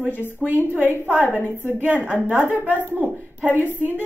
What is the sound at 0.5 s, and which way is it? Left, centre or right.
A woman's voice, right.